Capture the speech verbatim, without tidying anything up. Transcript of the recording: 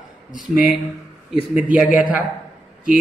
जिसमें इसमें दिया गया था। कि।